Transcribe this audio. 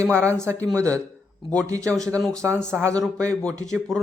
मारांसाठी मदत, बोटीचे अंशतः नुकसान 6,000 रुपये, बोटीचे पूर्ण.